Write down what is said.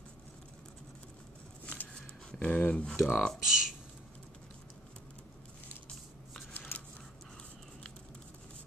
And Dops.